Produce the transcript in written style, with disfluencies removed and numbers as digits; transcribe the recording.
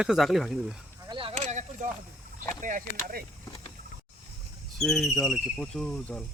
একটা জাকলি ভাঙি দেবে। সেই জল হচ্ছে, প্রচুর জল।